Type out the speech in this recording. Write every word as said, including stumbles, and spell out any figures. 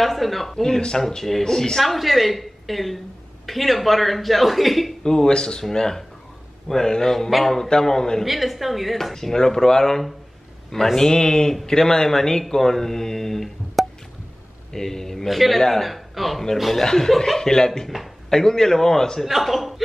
No. Un, Y los sándwiches, un sí. sándwich de el peanut butter and jelly. Uh, eso es un asco. Bueno, no, más, está más o menos. Bien estadounidense. Si no lo probaron, maní, crema de maní con eh, mermelada. Gelatina. Oh. Mermelada, gelatina. Algún día lo vamos a hacer. No.